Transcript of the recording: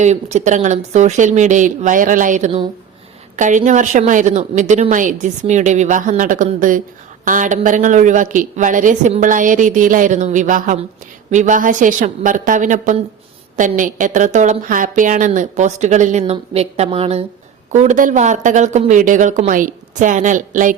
ചിത്രങ്ങളും സോഷ്യൽ മീഡിയയിൽ വൈറലായിരുന്നു. കഴിഞ്ഞ വർഷമായിരുന്നു മിഥുനുമായി ജിസ്മിയുടെ വിവാഹം നടക്കുന്നത്. ആഡംബരങ്ങൾ ഒഴിവാക്കി വളരെ സിമ്പിളായ രീതിയിലായിരുന്നു വിവാഹം. വിവാഹശേഷം ഭർത്താവിനൊപ്പം തന്നെ എത്രത്തോളം ഹാപ്പിയാണെന്ന് പോസ്റ്റുകളിൽ നിന്നും വ്യക്തമാണ്. കൂടുതൽ വാർത്തകൾക്കും വീഡിയോകൾക്കുമായി ചാനൽ ലൈക്ക്.